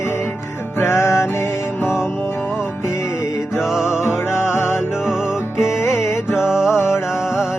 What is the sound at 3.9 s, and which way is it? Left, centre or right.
Music, left.